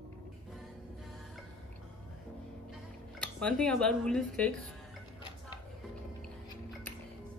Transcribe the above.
One thing about Woolies cakes,